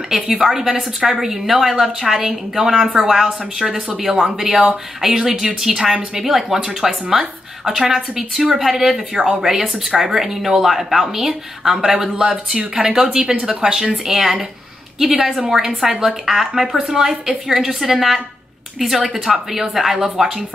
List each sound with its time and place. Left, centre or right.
0.4 s speech: centre
12.5 s a woman's voice: right; by 20.4 s centre